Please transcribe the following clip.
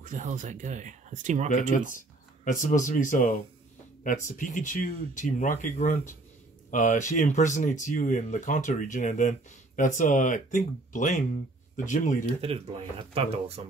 Who the hell is that guy? It's Team Rocket too. That's supposed to be so. That's the Pikachu, Team Rocket Grunt. She impersonates you in the Kanto region, and then that's I think Blaine, the gym leader. That is Blaine. I thought that was somebody.